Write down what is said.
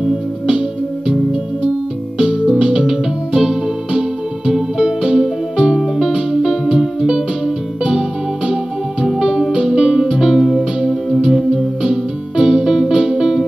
(no speech)